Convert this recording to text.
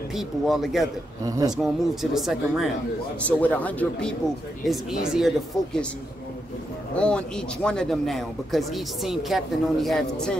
People all together that's going to move to the second round. So with 100 people, it's easier to focus on each one of them now because each team captain only have 10.